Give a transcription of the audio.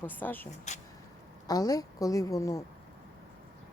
Посаджено. Але коли воно